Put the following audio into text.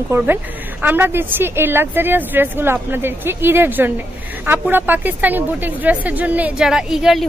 করবেন। আমরা দিচ্ছি এই লাক্সারিয়াস ড্রেসগুলো আপনাদেরকে ঈদের জন্য। আপুরা পাকিস্তানি বুটিক্স ড্রেসের জন্য যারা ইগারলি